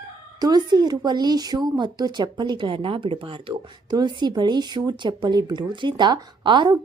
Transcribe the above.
ತುಳಸಿ ಇರುವಲ್ಲಿ ಶೂ ಮತ್ತು ಚಪ್ಪಲಿಗಳನ್ನು ಬಿಡಬಾರದು. ತುಳಸಿ ಬಳಿ ಶೂ ಚಪ್ಪಲಿ ಬಿಡೋದ್ರಿಂದ ಆರೋಗ್ಯ.